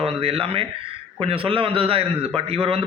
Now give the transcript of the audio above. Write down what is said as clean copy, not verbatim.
வந்தது எல்லாமே கொஞ்சம் சொல்ல வந்தது தான் இருந்தது. பட் இவர் வந்து.